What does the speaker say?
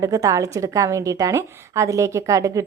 കടുക് താളിച്ചെടുക്കാൻ വേണ്ടിയിട്ടാണ്. അതിലേക്ക് കടുക്.